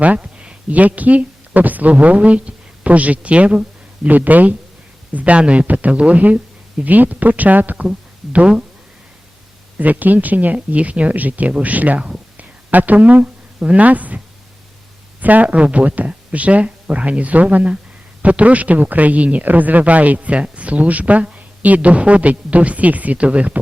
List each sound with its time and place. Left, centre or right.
0.0 s a sound: right
0.7 s a woman's voice: right
7.9 s speech: right
9.7 s a man's voice: right
15.2 s a man's voice: right